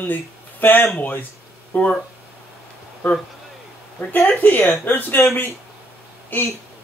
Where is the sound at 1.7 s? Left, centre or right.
Left.